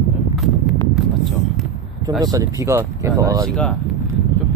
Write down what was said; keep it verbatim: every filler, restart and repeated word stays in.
맞죠? 좀 전까지 비가 계속 와가지고. 날씨가 좀.